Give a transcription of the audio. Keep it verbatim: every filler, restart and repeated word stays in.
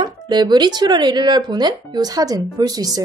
레블이 칠월 일 일 날 보낸 요 사진 볼 수 있어요.